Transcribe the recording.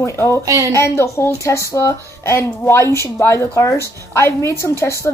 And the whole Tesla and why you should buy the cars. I've made some Tesla